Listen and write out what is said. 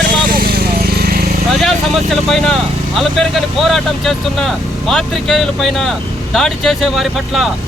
బాబు ప్రజా సమస్యలపైన అలపెరగని పోరాటం చేస్తున్న పాత్రికేయులపైన దాడి చేసే వారి పట్ల.